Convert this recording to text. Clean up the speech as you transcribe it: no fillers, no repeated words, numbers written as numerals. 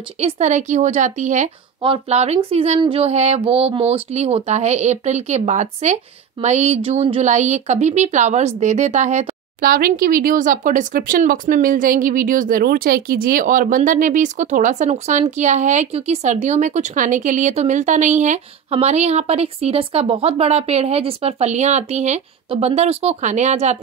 इस तरह की हो जाती है। और फ्लावरिंग सीज़न जो है वो मोस्टली होता है अप्रैल के बाद से, मई जून जुलाई ये कभी भी फ्लावर्स दे देता है। तो फ्लावरिंग की वीडियोस आपको डिस्क्रिप्शन बॉक्स में मिल जाएंगी, वीडियोस ज़रूर चेक कीजिए। और बंदर ने भी इसको थोड़ा सा नुकसान किया है क्योंकि सर्दियों में कुछ खाने के लिए तो मिलता नहीं है। हमारे यहाँ पर एक सीरस का बहुत बड़ा पेड़ है जिस पर फलियाँ आती हैं, तो बंदर उसको खाने आ जाते हैं।